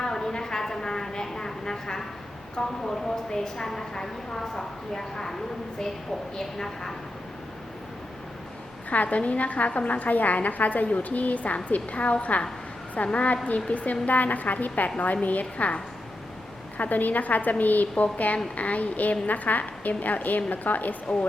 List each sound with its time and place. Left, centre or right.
0.0 s a sound: centre
2.6 s a woman's voice: centre
8.9 s a woman's voice: left